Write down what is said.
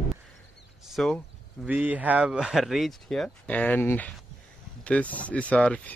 So we have reached here, and this is our